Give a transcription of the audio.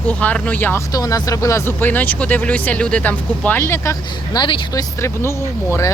Гарну яхту. Вона зробила зупиночку, дивлюся, люди там в купальниках, навіть хтось стрибнув у море.